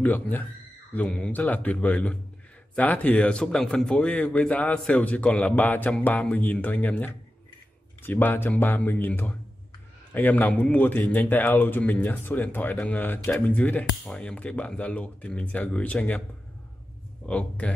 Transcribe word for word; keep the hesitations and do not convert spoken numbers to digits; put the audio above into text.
Được nhé, dùng cũng rất là tuyệt vời luôn. Giá thì shop đang phân phối với giá sale chỉ còn là ba trăm ba mươi nghìn thôi anh em nhé. Chỉ ba trăm ba mươi nghìn thôi. Anh em nào muốn mua thì nhanh tay alo cho mình nhé. Số điện thoại đang chạy bên dưới đây. Hoặc anh em kết bạn Zalo thì mình sẽ gửi cho anh em. Ok.